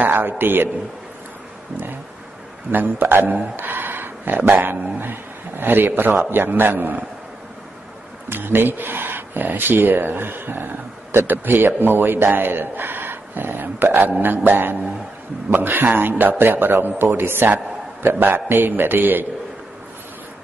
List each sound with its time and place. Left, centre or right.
0.0 s a man's voice: right
2.7 s speech: right
3.5 s a sound: right
4.4 s speech: right
8.3 s speech: right
14.2 s music: right
15.5 s speech: right